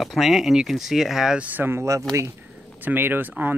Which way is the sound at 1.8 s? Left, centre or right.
Right.